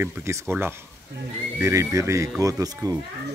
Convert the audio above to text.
Pergi sekolah. Biri-biri go to school.